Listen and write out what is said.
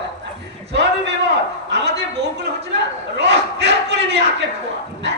শোন বিমল, আমাদের বউগুলো হচ্ছে না রস বের করে নিয়ে আখের খোয়া। হ্যাঁ?